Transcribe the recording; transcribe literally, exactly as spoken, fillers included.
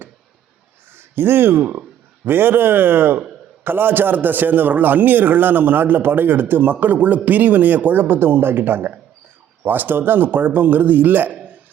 இது வேறு கலாச்சாரத்தை சேர்ந்தவர்கள், அந்நியர்கள்லாம் நம்ம நாட்டில் படையெடுத்து மக்களுக்குள்ள பிரிவினையை, குழப்பத்தை உண்டாக்கிட்டாங்க. வாஸ்தவத்தை அந்த குழப்பங்கிறது இல்லை.